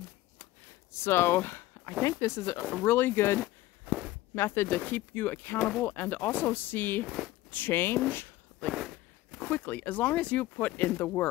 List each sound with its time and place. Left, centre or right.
1.0 s speech: left
2.0 s speech: left
2.8 s speech: left
3.8 s walk: centre
4.4 s speech: left
5.6 s speech: centre
5.9 s speech: left
7.1 s speech: centre
7.5 s speech: left
8.7 s walk: centre
9.4 s speech: left